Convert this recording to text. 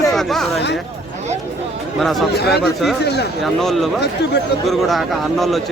చూడండి మన సబ్స్క్రైబర్స్ ఈ అన్నోళ్ళు ముగ్గురు కూడా అన్నోళ్ళు వచ్చి.